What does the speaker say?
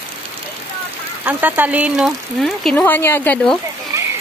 Ang tatalino. Kinuha niya agad, oh.